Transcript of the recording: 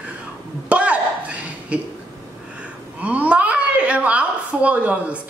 But if I'm falling on this